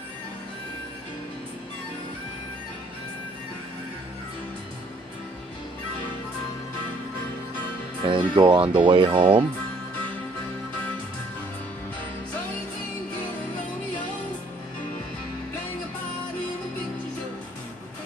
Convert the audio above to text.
And go on the way home.